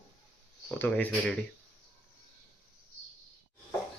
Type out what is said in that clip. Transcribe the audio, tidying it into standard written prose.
होतो गाईस मी रेडी.